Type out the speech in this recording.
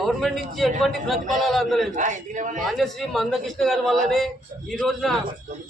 Government నుంచి ఎటువంటి ప్రతిఫలాలు అందలేదు. మాన్యశ్రీ మందకృష్ణ గారి వల్లనే ఈ రోజున.